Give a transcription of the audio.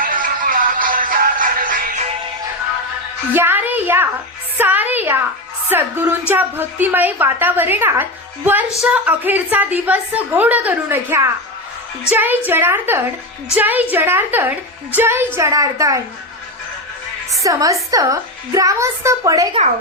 या रे या, सारे या, सद्गुरूंच्या भक्तिमय वातावरणात वर्ष अखेरचा दिवस गोड करून घ्या. जय जनार्दन, जय जनार्दन, जय जनार्दन. समस्त ग्रामस्थ पडेगाव.